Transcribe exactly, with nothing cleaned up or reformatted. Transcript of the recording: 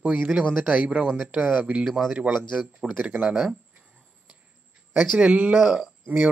இப்போ இதில் வந்துட்டு ஐப்ரோ வந்துட்டு வில்லு மாதிரி வளைஞ்சு கொடுத்துருக்கேன் நான். ஆக்சுவலி எல்லா.